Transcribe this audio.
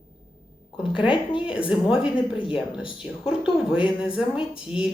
Конкретні зимові неприємності: хуртовини, заметіль.